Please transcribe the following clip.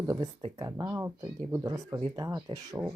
Буду вести канал, тоді буду розповідати, що.